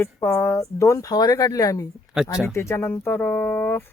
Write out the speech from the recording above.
दोन फवारे काढले आम्ही. आणि त्याच्यानंतर.